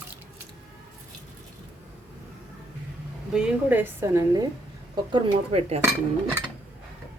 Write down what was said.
బియ్యం కూడా వేస్తానండి. కుక్కర్ మూత పెట్టేస్తున్నాను.